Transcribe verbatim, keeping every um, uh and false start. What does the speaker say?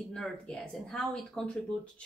Inert gas and how it contributes.